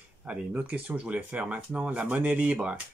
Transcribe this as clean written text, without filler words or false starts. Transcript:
Allez, une autre question que je voulais faire maintenant. La monnaie libre.